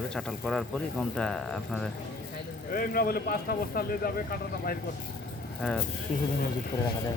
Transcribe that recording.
চাটাল করার পরে গমটা আপনার কিছুদিন মজুত করে রাখা যায়।